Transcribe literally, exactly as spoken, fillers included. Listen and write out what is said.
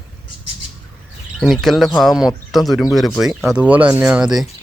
ഈ നിക്കലിന്റെ ഭാഗം മൊത്തം തുരുമ്പ് കയറിപ്പോയി. അതുപോലെ തന്നെയാണത്.